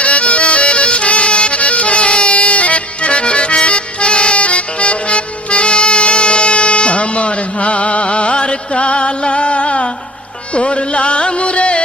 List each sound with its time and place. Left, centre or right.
0.0 s music: left